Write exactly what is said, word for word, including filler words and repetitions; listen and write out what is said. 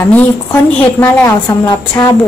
มีคนเฮ็ดมาแล้วสำหรับชาบู